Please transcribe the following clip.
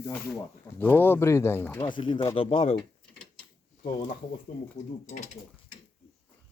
Газувати. Добрий день вам. Два циліндра додав, то на холостому ходу просто.